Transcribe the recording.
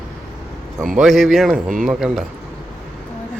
സംഭവം ഹെവിയാണ്, ഒന്നും നോക്കണ്ട.